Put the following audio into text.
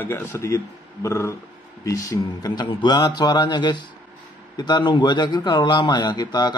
Agak sedikit berbising, kenceng banget suaranya guys. Kita nunggu aja kalau lama ya, kita